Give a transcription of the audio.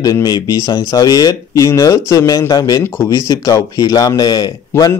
လိူၼ်မေႇ ပီ 2021 ဢိင်ၼိူဝ်ၸိူဝ်ႉမႅင်းတၢင်းပဵၼ် ၶူဝ်ႇဝိတ်ႉ 19 ၽႄႈလၢမ်းလႄႈ ဝၼ်း